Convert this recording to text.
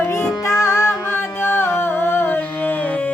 করিতাম আদর রে।